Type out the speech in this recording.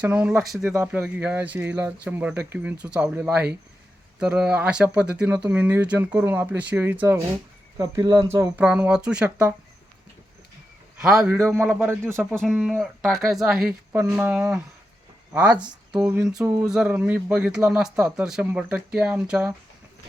लक्षात येतं आपल्याला की ह्या शेळीला 100% विंचू चावलेला आहे. तर अशा पद्धतीनं तुम्ही नियोजन करून आपल्या शेळीचा हो का पिल्लांचा हो प्राण वाचू शकता. हा व्हिडिओ मला बऱ्याच दिवसापासून टाकायचा आहे, पण आज तो विंचू जर मी बघितला नसता तर 100% आमच्या.